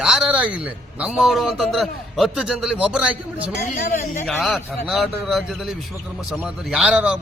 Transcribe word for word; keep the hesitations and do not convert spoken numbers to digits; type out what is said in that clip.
ಯಾರಾಗಿಲ್ಲ ನಮ್ಮವರು ಅಂತಂದ್ರೆ ಹತ್ತು ಜನದಲ್ಲಿ ಒಬ್ಬರ ಆಯ್ಕೆ ಮಾಡಿ ಸ್ವಾಮಿ. ಈಗ ಕರ್ನಾಟಕ ರಾಜ್ಯದಲ್ಲಿ ವಿಶ್ವಕರ್ಮ ಸಮಾಜದವ್ರು ಯಾರು.